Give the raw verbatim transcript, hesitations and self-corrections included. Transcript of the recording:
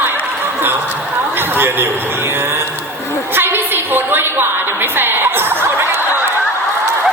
เอา เทียนิว เนี่ย ให้พี่ซีโพสด้วยดีกว่า เดี๋ยวไม่แฟร์โพสด้วยกันเลย